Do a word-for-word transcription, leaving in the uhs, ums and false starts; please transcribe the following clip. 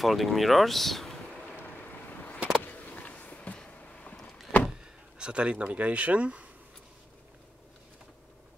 Folding mirrors, satellite navigation.